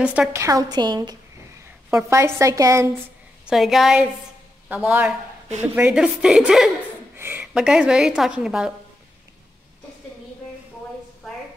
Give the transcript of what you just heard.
Gonna start counting for 5 seconds. So you guys, Lamar, you look very devastated. But guys, what are you talking about? Justin Bieber, boys, fart.